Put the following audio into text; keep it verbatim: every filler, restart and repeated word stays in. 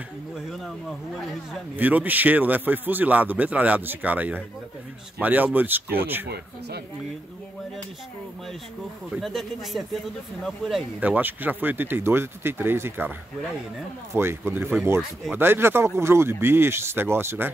E morreu na, numa rua do Rio de Janeiro. Virou bicheiro, né? Foi fuzilado, metralhado esse cara aí, né? Exatamente. Mariel Mariscotti. E o Mariel Marisco foi na década de setenta do final, por aí. Né? Eu acho que já foi oitenta e dois, oitenta e três, hein, cara? Por aí, né? Foi, quando ele foi morto. Mas daí ele já tava com o jogo de bicho, esse negócio, né?